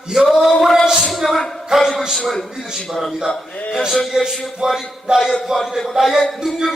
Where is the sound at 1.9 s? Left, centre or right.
Centre.